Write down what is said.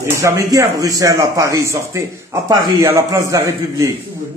J'ai jamais dit à Bruxelles, à Paris, sortez. À Paris, à la place de la République.